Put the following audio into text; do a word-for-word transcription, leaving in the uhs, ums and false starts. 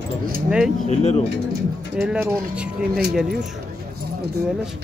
Ne? Elleroğlu. Elleroğlu çiftliğinden geliyor. O düveler.